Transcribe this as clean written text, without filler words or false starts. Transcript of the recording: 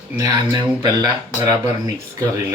ને આને હું પહેલાં બરાબર મિક્સ કરી.